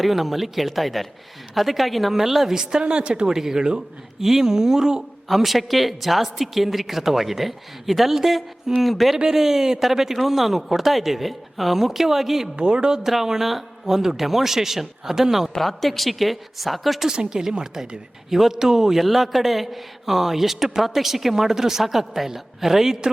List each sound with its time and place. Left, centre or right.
0.0 s a man's voice: centre
2.8 s a woman's voice: right
3.2 s a man's voice: centre
5.3 s speech: centre
9.1 s a man's voice: centre
12.5 s a woman's voice: right
12.9 s a man's voice: centre
15.6 s speech: centre
17.1 s speech: right
17.7 s a man's voice: centre